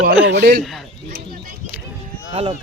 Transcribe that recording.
હાલો વડીલ. હાલો.